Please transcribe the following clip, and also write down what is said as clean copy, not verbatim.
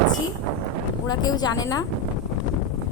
ওরা কেউ জানে না।